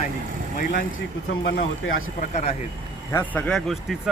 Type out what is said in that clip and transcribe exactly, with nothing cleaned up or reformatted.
नाही, महिलांची कुचंबना होते, असे प्रकार आहेत. ह्या सगळ्या गोष्टीचा.